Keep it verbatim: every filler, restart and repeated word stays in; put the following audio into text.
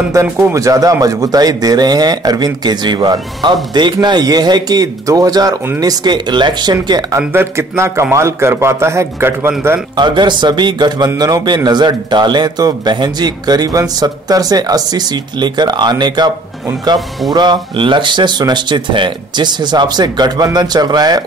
गठबंधन को ज्यादा मजबूताई दे रहे हैं अरविंद केजरीवाल। अब देखना यह है कि दो हज़ार उन्नीस के इलेक्शन के अंदर कितना कमाल कर पाता है गठबंधन। अगर सभी गठबंधनों पे नजर डालें तो बहन जी करीबन सत्तर से अस्सी सीट लेकर आने का उनका पूरा लक्ष्य सुनिश्चित है। जिस हिसाब से गठबंधन चल रहा है।